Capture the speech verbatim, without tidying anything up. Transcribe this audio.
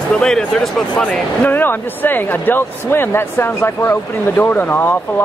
Related, they're just both funny. No, no, no, I'm just saying, Adult Swim, that sounds like we're opening the door to an awful lot.